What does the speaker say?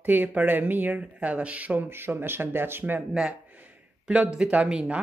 Tepër e mirë edhe shumë shumë e shëndetshme me plot vitamina.